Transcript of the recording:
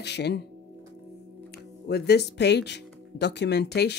With this page, documentation.